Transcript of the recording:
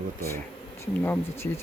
이것도. 침 나오면서.